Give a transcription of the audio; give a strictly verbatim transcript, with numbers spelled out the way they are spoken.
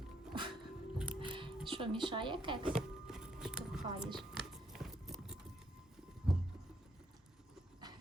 Що, мішає кекс? Штовхаєш?